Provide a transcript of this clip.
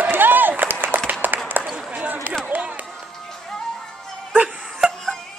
Yes!